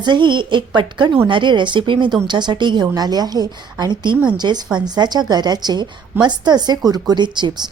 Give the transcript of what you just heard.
आजही एक पटकन होणारी रेसिपी मी तुमच्यासाठी घेऊन आली आहे आणि ती म्हणजेच फणसाच्या गऱ्याचे मस्त असे कुरकुरीत चिप्स.